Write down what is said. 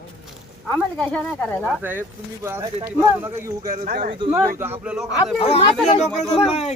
आम्हाला काय नाही करायला. साहेब, तुम्ही त्याची बाजू नका घेऊ, काय काय होतं, आपल्या लोकांचा आपल्या लोकांचा.